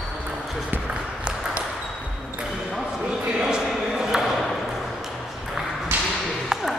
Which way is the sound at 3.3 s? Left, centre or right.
Centre.